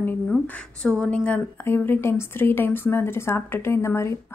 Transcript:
பண்ணிடணும். ஸோ நீங்கள் every times 3 டைம்ஸுமே வந்துட்டு சாப்பிட்டுட்டு இந்த மாதிரி.